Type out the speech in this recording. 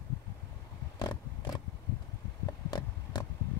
(no speech)